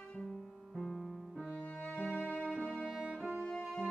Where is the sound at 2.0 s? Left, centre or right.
Left.